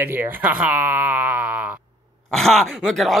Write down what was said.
Here. Ha ha. Look at all